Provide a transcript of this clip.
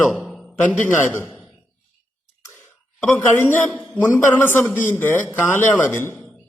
Pending ആയത്. അപ്പം കഴിഞ്ഞ മുൻ ഭരണസമിതിന്റെ കാലയളവിൽ